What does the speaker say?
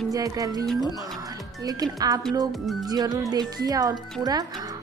Enjoy कर रही हूँ, लेकिन आप लोग ज़रूर देखिए और पूरा।